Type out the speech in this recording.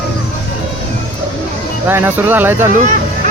Dinosaur झालाय चालू.